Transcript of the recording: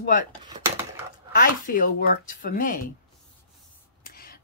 What I feel worked for me.